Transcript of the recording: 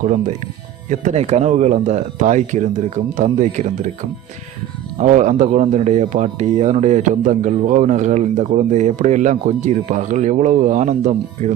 குழந்தை. எத்தனை கனவுகள் அந்த தாய்க்கு இருந்திருக்கும், தந்தைக்கு இருந்திருக்கும். அந்த குழந்தையினுடைய பாட்டி, அதனுடைய சொந்தங்கள், உறவினர்கள் இந்த குழந்தையை எப்படியெல்லாம் கொஞ்சி இருப்பார்கள், எவ்வளவு ஆனந்தம்.